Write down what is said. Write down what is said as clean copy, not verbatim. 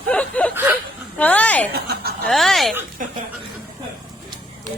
เฮ้ย เฮ้ย